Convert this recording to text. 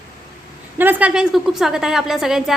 नमस्कार फ्रेंड्स, खूप खूप स्वागत आहे आपल्या सगळ्यांच्या.